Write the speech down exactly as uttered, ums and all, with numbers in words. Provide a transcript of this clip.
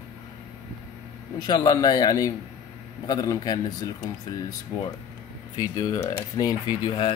وان شاء الله انه يعني بقدر الإمكان ننزل لكم في الأسبوع فيديو اثنين فيديوهات.